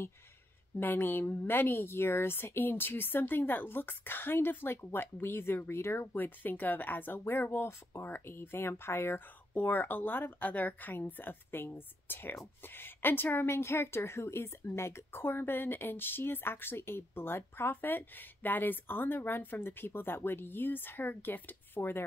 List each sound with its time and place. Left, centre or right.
0.7 s a woman's voice: left